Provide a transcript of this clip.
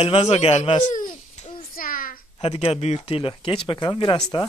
Gelmez o, gelmez. Hadi gel, büyük değil o. Geç bakalım biraz daha.